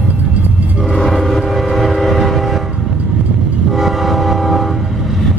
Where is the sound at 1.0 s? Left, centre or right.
Centre.